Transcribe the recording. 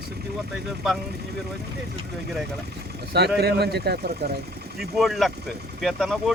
ते वतायचं, बांगडीने बिरवायचं आणि द्यायचं गिरायकाला. साखरेन म्हणजे काय प्रकार आहे? ती गोड लागतं, पिताना गोड.